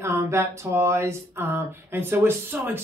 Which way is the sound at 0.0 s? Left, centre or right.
Right.